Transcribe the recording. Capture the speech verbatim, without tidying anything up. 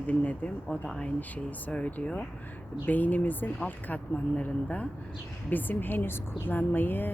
Dinledim. O da aynı şeyi söylüyor. Beynimizin alt katmanlarında bizim henüz kullanmayı